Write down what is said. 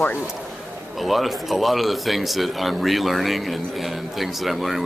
Important. A lot of the things that I'm relearning and things that I'm learning.